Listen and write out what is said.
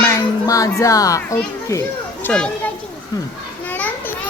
माझा. ओके, चलो.